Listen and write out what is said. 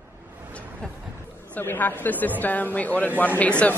So we hacked the system. We ordered one piece of